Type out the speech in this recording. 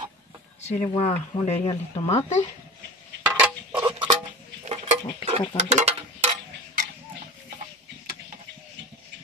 Sí le voy a moler ya el jitomate. Voy a picar tantito.